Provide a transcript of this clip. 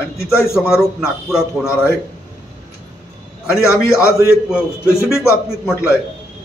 आणि तिचाही समारोप नागपुरात होणार आहे. आणि आम्ही आज एक स्पेसिफिक बातमीत म्हटलं आहे.